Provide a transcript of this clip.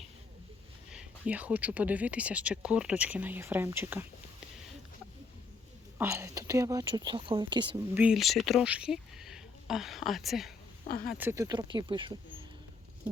Я хочу подивитися ще курточки на Єфремчика. Але тут я бачу цокол якийсь більший трошки. Ага, це тут роки пишуть.